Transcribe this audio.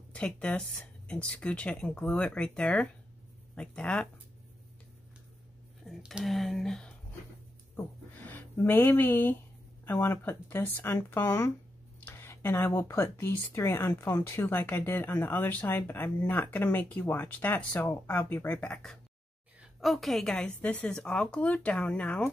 Take this and scooch it and glue it right there, like that. And then, oh, maybe I want to put this on foam, and I will put these three on foam too, like I did on the other side, but I'm not going to make you watch that, so I'll be right back. Okay guys, this is all glued down now.